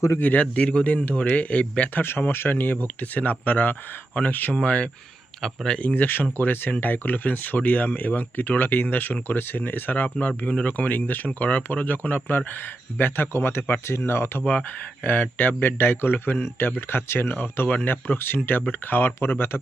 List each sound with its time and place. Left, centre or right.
0.2 s speech: left
0.5 s speech: centre
2.0 s speech: left
4.6 s speech: left
5.8 s a man's voice: left
13.8 s speech: left
15.0 s a man's voice: left